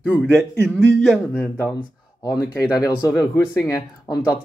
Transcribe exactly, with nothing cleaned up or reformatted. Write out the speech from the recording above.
Doe de Indianendans. Oh, nu krijg je daar weer zoveel goed zingen, omdat